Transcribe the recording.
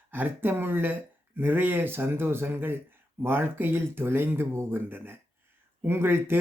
அர்த்தமுள்ள நிறைய சந்தோஷங்கள் வாழ்க்கையில் தொலைந்து போகின்றன. உங்கள்.